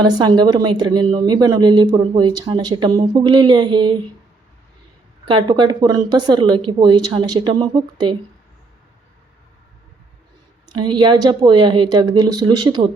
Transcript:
मला सांगा बरं मैत्रिणींनो, मी बनवलेली पुरणपोळी छान अशी टम्म फुगलेली आहे. काटोकाट पुरण पसरलं की पोळी छान अशी टम्म फुगते. आणि या ज्या पोळ्या आहेत त्या अगदी लुसलुशीत होत.